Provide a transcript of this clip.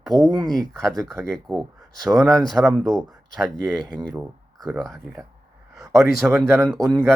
보응이 가득하겠고 선한 사람도 자기의 행위로 그러하리라. 어리석은 자는 온갖